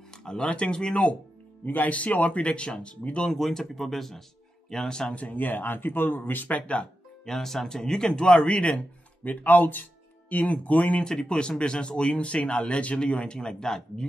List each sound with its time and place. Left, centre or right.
0.1 s a sound: left
0.4 s speech: left
1.9 s speech: left
3.3 s speech: centre
4.6 s speech: left
5.3 s speech: left
6.6 s speech: left
7.2 s speech: centre; by 8.5 s left
8.5 s speech: left
8.7 s speech: left
10.3 s speech: left
11.1 s speech: left
13.7 s speech: centre